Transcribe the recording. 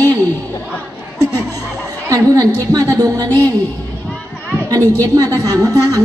ง อันผู้นั้นเก็บมาแตะดงละแนง อันนี้เก็บมาแตะขางหนทาง